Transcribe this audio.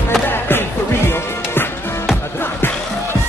And that ain't for real.